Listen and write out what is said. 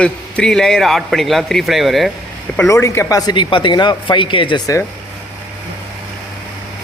Three layer add பண்ணிக்கலாம், three flavour. இப்போ loading capacity பார்த்தீங்கன்னா 5 கேஜஸ்ஸு.